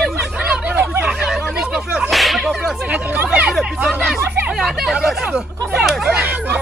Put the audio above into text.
Confess. Confess. Confess. Confess.